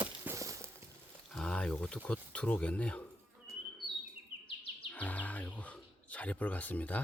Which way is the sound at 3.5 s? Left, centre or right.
Right.